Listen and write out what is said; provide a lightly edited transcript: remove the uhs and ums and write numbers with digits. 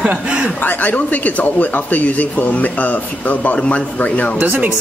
I don't think it's awkward after using for about a month right now. Does it make